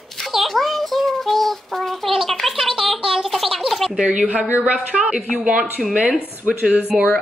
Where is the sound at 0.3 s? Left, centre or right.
Centre.